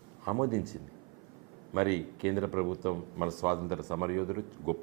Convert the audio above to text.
ఆమోదించింది. మరి కేంద్ర ప్రభుత్వం మన స్వాతంత్ర సమరయోధుడు గొప్ప.